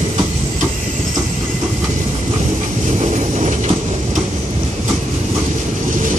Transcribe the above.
(no speech)